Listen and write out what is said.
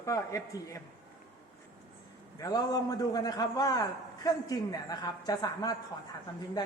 ก็ FTM เดี๋ยวเราลองมาดูกันนะครับว่าเครื่องจริงเนี่ยนะครับจะสามารถถอดฐานน้ำทิ้งได้